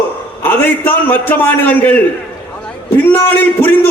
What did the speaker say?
அதைத்தான் மற்ற மாநிலங்கள் பின்னாளில் புரிந்து.